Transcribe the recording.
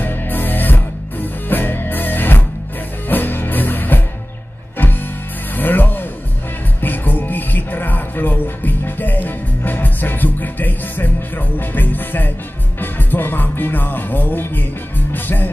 Zadubem, tam tě odstupem. Hloupý, koupí chytrá, hloupý dej, jsem cukr, dej sem kroupy zeď, formánku na houni.